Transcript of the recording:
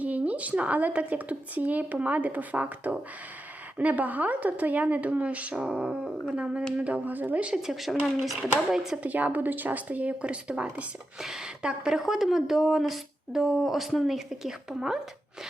Гігієнічно, але так як тут цієї помади по факту небагато, то я не думаю, що вона в мене надовго залишиться. Якщо вона мені сподобається, то я буду часто її користуватися. Так, переходимо до основних таких помад.